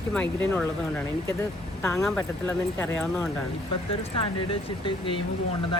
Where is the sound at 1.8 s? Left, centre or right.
Centre.